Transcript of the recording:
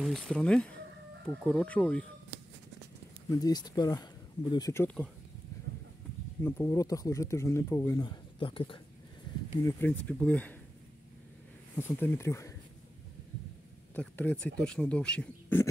Другої сторони, покорочував їх. Надіюсь, тепер буде все чітко. На поворотах ложити вже не повинно, так як вони, в принципі, були на сантиметрів так 30 точно довші.